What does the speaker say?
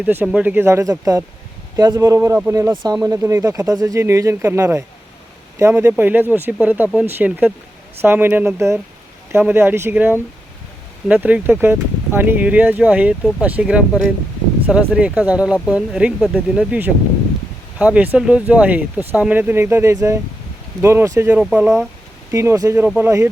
तर 100% झाडं जगतात. त्याचबरोबर आपण याला 6 महिन्यातून एकदा खताचं जे नियोजन करणार आहे, त्यामध्ये पहिल्याच वर्षी परत आपण शेणखत 6 महिन्यानंतर त्यामध्ये 250 ग्रॅम नत्रयुक्त खत आणि युरिया जो आहे तो 500 ग्रॅमपर्यंत सरासरी एका झाडाला आपण रिंग पद्धतीनं देऊ शकतो. हा बेसल डोस जो आहे तो 6 महिन्यातून एकदा द्यायचा आहे. 2 वर्षाच्या रोपाला, 3 वर्षाच्या रोपाला हे.